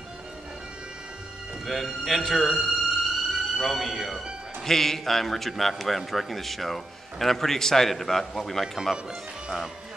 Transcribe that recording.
And then enter Romeo. Hey, I'm Richard McElroy. I'm directing the show, and I'm pretty excited about what we might come up with.